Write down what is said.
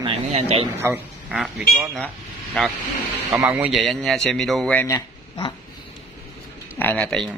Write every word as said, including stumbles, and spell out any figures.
Này nữa anh chị thôi đó, việc có nữa. Rồi, cảm ơn quý vị anh xem video của em nha. Đó. Đây là tiền.